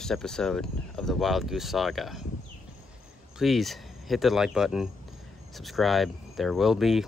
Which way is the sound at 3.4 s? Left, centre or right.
Centre.